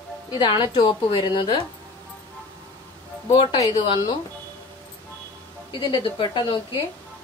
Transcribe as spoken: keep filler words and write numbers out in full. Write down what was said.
ഇതാണ് ടോപ്പ് വരുന്നത്. ബോട്ടം ഇത് വന്നു. ഇതിന്റെ ദുപ്പട്ട നോക്കിയേ.